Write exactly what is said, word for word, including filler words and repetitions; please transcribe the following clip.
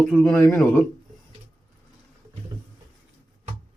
Oturduğuna emin olun.